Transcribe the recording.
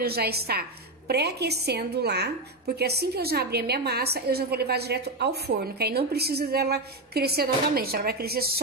Já está pré-aquecendo lá, porque assim que eu já abrir a minha massa, eu já vou levar direto ao forno, que aí não precisa dela crescer novamente, ela vai crescer só.